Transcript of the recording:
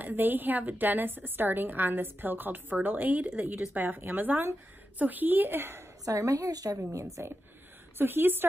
They have Dennis starting on this pill called FertilAid that you just buy off Amazon. So he, sorry, my hair is driving me insane. So he's